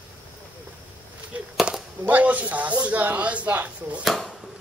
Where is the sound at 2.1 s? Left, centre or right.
Right.